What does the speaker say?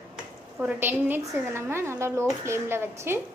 ஒரு 10 மினிட்ஸ் இதை நம்ம நல்லா லோ ஃப்ளேமில் வச்சு.